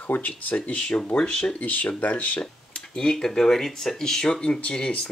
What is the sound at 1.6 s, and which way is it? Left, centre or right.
Speech, left.